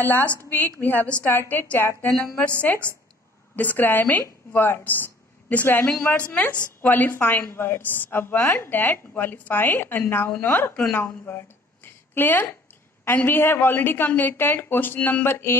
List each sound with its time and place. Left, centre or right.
0.0 s a woman's voice: left
11.0 s a sound: left
13.0 s a woman's voice: left
15.2 s mantra: left